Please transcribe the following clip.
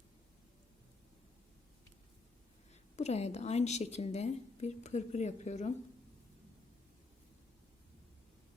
Buraya da aynı şekilde bir pırpır yapıyorum.